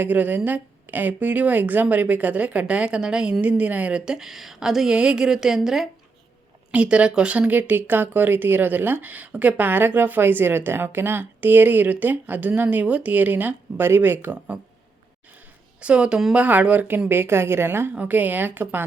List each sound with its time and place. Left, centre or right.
0.0 s a woman's voice: right
3.4 s a woman's voice: right
4.0 s speech: centre
6.7 s speech: centre; by 14.3 s right
15.8 s speech: centre; by 17.9 s right
17.9 s speech: right